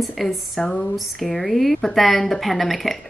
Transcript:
Is so scary. But then the pandemic hit.